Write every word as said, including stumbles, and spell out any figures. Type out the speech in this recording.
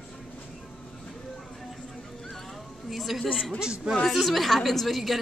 These are the. Which is better? This is what happens when you get.